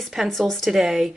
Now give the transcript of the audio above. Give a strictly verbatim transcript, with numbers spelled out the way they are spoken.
Pencils today.